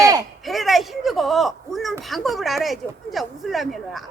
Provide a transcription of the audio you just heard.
배에다 힘주고 웃는 방법을 알아야지. 혼자 웃으려면은.